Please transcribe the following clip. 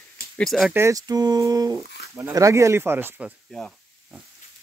It's attached to Ragi Ali Forest Park. Yeah.